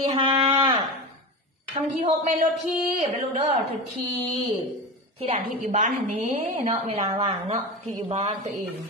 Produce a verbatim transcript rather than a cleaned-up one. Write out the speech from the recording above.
ห้า คำที่หกแม่นรถทีบนะลูกเด้อรถทีบที่ด่านทีบอยู่บ้านหันนี้เนาะเวลาว่างเนาะที่อยู่บ้านตัวเอง.